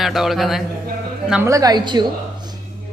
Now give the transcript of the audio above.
കേട്ടോ കൊടുക്കുന്നത്. നമ്മൾ കഴിച്ചു.